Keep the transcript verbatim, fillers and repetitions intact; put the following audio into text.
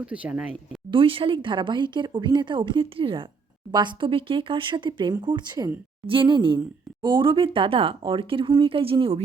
জানাই। দুই শালিক ধারাবাহিকের অভিনেতা অভিনেত্রীরা বাস্তবে কে কার সাথে প্রেম করছেন জেনে নিন। গৌরবের দাদা অর্কের ভূমিকায় যিনি।